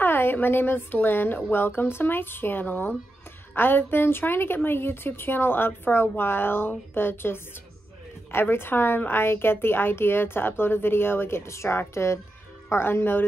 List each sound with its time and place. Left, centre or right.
0.0 s a woman's voice: left